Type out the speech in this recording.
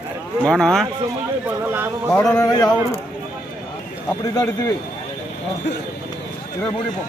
బాగున్నా? బాగున్నా. ఎవరు అప్పుడు ఇది అడిగితే 23.